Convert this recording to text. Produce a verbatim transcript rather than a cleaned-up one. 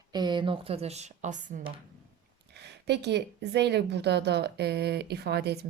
e, noktadır aslında. Peki Zeile burada da e, ifade etmiş.